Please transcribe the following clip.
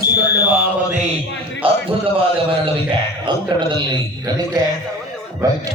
ಕೊಳ್ಳುವ ಅವಧಿ ಅದ್ಭುತವಾದ ಮರಳುವಿಕೆ ಅಂಕಣದಲ್ಲಿ ಗಳಿಕೆ.